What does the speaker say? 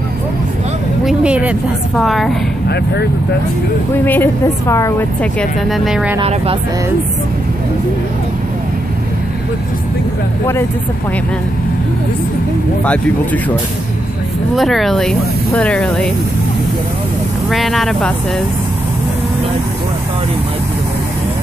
We made it this far. I've heard that that's good. We made it this far with tickets and then they ran out of buses. But just think about this. What a disappointment. 5 people too short. Literally, literally. Ran out of buses.